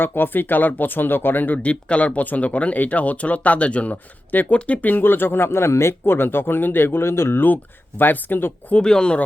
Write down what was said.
Coffee colour পছন্দ করেন, একটু ডিপ কালার পছন্দ করেন, এইটা হচ্ছিল তাদের জন্য। তো এই কোটকি প্রিন্টগুলো যখন আপনারা মেক করবেন তখন কিন্তু এগুলো কিন্তু লুক ভাইবস কিন্তু খুবই অন্যরকম।